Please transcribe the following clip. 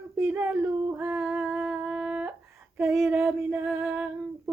Pinaluha, kay rami ng.